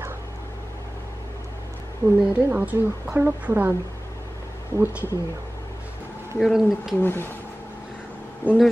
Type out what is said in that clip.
오늘은 아주 컬러풀한 OOTD예요. 이런 느낌으로. 오늘.